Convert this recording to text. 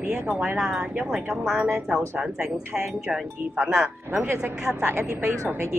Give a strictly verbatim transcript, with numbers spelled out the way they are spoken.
呢一個位啦，因為今晚咧就想整青醬意粉啊，諗住即刻摘一啲 basil 嘅葉。